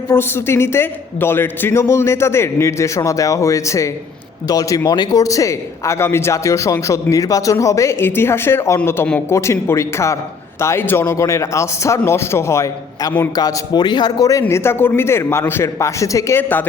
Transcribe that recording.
প্রস্তুতি নিতে দলের তৃণমূল নেতাদের নির্দেশনা দেওয়া হয়েছে। দলটি মনে করছে, আগামী জাতীয় সংসদ নির্বাচন হবে ইতিহাসের অন্যতম কঠিন পরীক্ষার। তাই জনগণের আস্থা নষ্ট হয় এমন কাজ পরিহার করে নেতাকর্মীদের মানুষের পাশে থেকে তাদের।